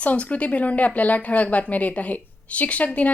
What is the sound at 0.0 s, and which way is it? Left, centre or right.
A woman's voice, left.